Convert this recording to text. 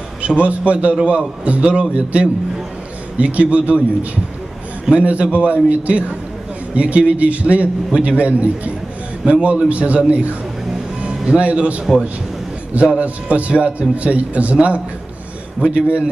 Щоб Господь дарував здоров'я тим, які будують. Ми не забуваємо і тих, які відійшли, будівельники. Ми молимося за них. Знає Господь, зараз освятимо цей знак будівельний.